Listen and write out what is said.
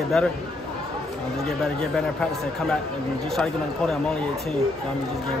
Get better. Just get better, get better in practice, and come out and just try to get on the podium. I'm only 18, so I'm just getting